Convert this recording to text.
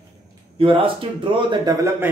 You are asked to draw the development.